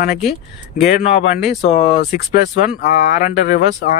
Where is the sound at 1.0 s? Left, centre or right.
Left.